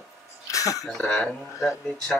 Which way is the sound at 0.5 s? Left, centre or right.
Left.